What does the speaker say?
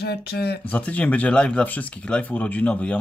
Rzeczy. Za tydzień będzie live dla wszystkich, live urodzinowy. Ja